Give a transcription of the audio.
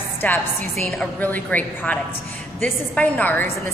Steps using a really great product. This is by NARS and this